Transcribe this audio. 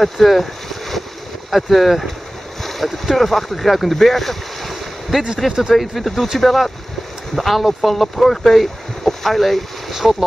Uit de turfachtig ruikende bergen. Dit is Drifter 22 Dulcibella. De aanloop van Laphroaig Bay op Islay, Schotland.